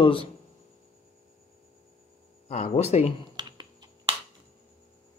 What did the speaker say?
Ah, gostei.